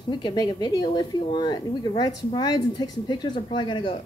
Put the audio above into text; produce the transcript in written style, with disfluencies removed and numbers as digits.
We can make a video if you want. We could ride some rides and take some pictures. I'm probably gonna go.